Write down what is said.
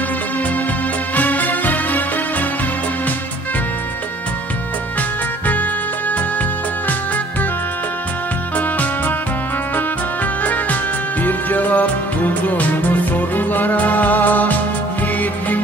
Bir cevap buldun mu sorulara? Yiğitlik.